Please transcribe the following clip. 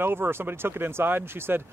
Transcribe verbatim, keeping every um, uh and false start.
Over or somebody took it inside, and she said,